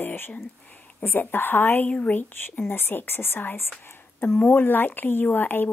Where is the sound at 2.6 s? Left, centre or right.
Left.